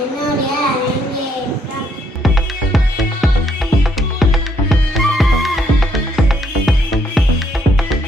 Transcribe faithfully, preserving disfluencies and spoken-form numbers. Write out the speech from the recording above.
என்னுடைய அரங்கேற்றம்.